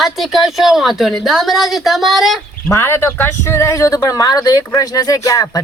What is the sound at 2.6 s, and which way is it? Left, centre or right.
Speech, left.